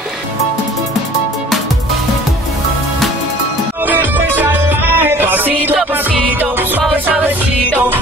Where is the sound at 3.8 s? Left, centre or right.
Right.